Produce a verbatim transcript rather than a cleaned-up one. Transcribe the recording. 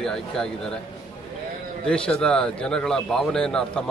ಆಯ್ಕೆ ಆಗಿದ್ದಾರೆ. ದೇಶದ ಜನಗಳ ಭಾವನೆಯನ್ನು ಅರ್ಥ.